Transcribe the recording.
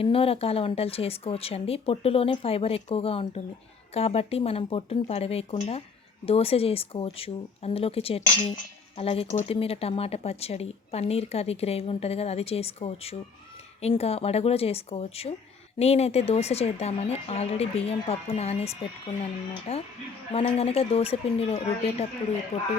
ఎన్నో రకాల వంటలు చేసుకోవచ్చండి. పొట్టులోనే ఫైబర్ ఎక్కువగా ఉంటుంది కాబట్టి మనం పొట్టును పడవేయకుండా దోశ చేసుకోవచ్చు. అందులోకి చట్నీ, అలాగే కొత్తిమీర టమాటా పచ్చడి, పన్నీర్ కర్రీ గ్రేవీ ఉంటుంది కదా, అది చేసుకోవచ్చు. ఇంకా వడ కూడా చేసుకోవచ్చు. నేనైతే దోశ చేద్దామని ఆల్రెడీ బియ్యం పప్పు నానేసి పెట్టుకున్నాను అనమాట. మనం కనుక దోశ పిండిలో రుబ్బేటప్పుడు పొట్టు.